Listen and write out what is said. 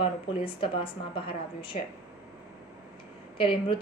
Police તપાસમાં બહાર આવ્યું છે. ત્યારે મૃત